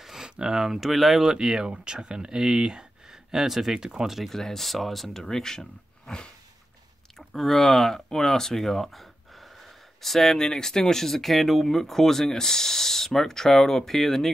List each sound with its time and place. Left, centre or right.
0.0 s a sound: centre
0.4 s speech: centre
4.2 s speech: centre